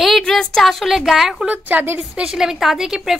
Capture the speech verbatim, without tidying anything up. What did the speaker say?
এই ড্রেসটা আসলে গায়ে হলুদ যাদের স্পেশালি আমি তাদেরকে।